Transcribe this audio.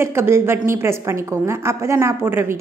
இருக்க பெல் பட்டனையும் ப்ரெஸ் பண்ணிக்கோங்க. அப்போ தான் நான் போடுற வீடியோ.